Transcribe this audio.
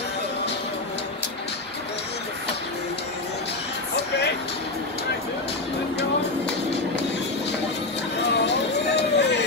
Okay. All right, dude. Let's go.